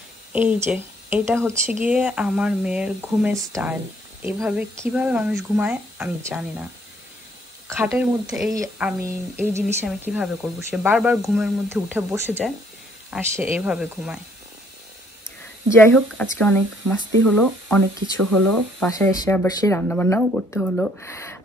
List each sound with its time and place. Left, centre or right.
0.3 s speech: centre
7.7 s speech: centre
8.5 s a sound: centre
9.7 s speech: centre
15.7 s speech: centre
18.2 s speech: right
18.8 s speech: centre